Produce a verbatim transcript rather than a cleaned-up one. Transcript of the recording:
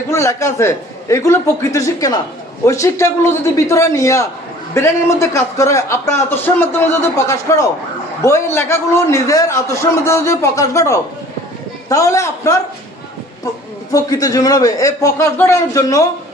এগুলো লেখা আছে, এগুলো প্রকৃত শিক্ষা না। ওই শিক্ষাগুলো যদি ভিতরে নিয়ে ব্রেনের মধ্যে কাজ করে, আপনার আদর্শের মাধ্যমে যদি প্রকাশ করো, বইয়ের লেখাগুলো নিজের আদর্শের মধ্যে যদি প্রকাশ ঘটাও, তাহলে আপনার প- প্রকৃত জীবন হবে। এই প্রকাশ ঘটানোর জন্য।